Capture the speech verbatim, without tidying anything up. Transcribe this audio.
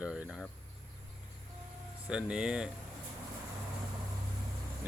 เลยนะครับ เส้นนี้